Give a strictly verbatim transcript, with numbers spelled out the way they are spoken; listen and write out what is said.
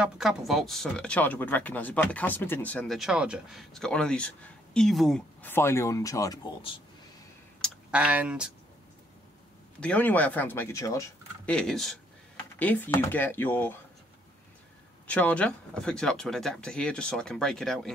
Up a couple volts so that a charger would recognise it, but the customer didn't send their charger. It's got one of these evil Phylion charge ports. And the only way I found to make it charge is if you get your charger. I've hooked it up to an adapter here just so I can break it out in.